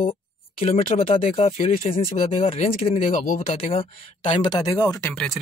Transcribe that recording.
Kilometre बता देगा, fuel efficiency बता देगा, रेंज कितनी देगा वो बता देगा, टाइम बता देगा और टेम्परेचर।